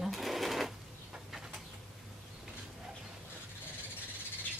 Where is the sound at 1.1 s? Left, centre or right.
Centre.